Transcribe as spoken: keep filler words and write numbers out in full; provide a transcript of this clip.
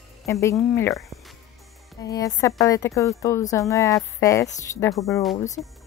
É bem melhor. Essa paleta que eu tô usando é a Fest, da Ruby Rose.